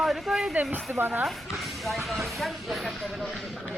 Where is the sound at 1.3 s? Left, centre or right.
Centre.